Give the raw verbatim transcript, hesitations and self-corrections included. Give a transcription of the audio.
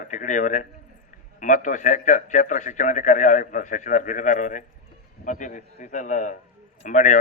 ತಿಗಡಿಯವರೇ ಮತ್ತು ಕ್ಷೇತ್ರ ಕ್ಷೇತ್ರ ಶಿಕ್ಷಣಾಧಿಕಾರಿ ಆದ ಶಶಿಧರ್ ಬಿರಿದಾರ್ ಅವರೇ ಮತ್ತು ಇಲ್ಲಿ ಶ್ರೀಶೈಲ ಅಂಬಾಡಿ.